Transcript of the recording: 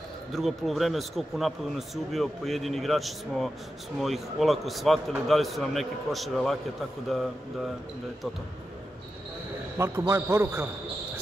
Drugo poluvreme skok u napadu nas je ubio, pojedini igrači smo ih olako shvatili, dali su nam neke koševe lake, tako da je to to. Marko, moja poruka.